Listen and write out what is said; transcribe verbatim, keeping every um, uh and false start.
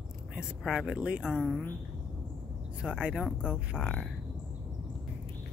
It's privately owned, so I don't go far.